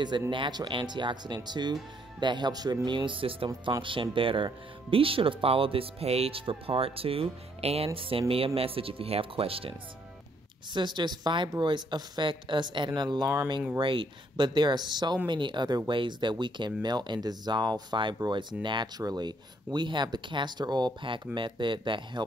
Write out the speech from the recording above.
Is a natural antioxidant too that helps your immune system function better. Be sure to follow this page for part 2 and send me a message if you have questions. Sisters, fibroids affect us at an alarming rate, but there are so many other ways that we can melt and dissolve fibroids naturally. We have the castor oil pack method that helps.